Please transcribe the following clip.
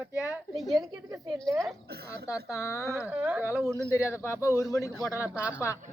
பாத்தியா? இல்ல, எனக்கு எதுக்கு செல்லு? தாத்தா இதெல்லாம் ஒண்ணும் தெரியாத பாப்பா 1 மணிக்கு போட்டானா தாப்பா.